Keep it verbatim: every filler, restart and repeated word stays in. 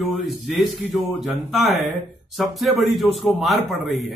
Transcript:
जो इस देश की जो जनता है, सबसे बड़ी जो उसको मार पड़ रही है।